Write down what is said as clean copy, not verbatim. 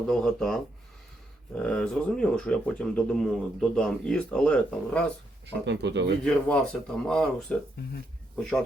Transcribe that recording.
Долгота. Зрозуміло, що я потім додам east, але там раз, Щоб не путали. відірвався там, а все. Мгм. Початок.